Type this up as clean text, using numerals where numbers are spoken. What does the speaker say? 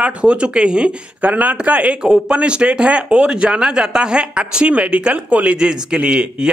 हो चुके हैं। कर्नाटका एक ओपन स्टेट है और जाना जाता है अच्छी मेडिकल कॉलेजेस के लिए।